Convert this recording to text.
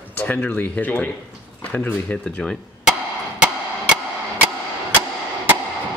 Tenderly hit the joint.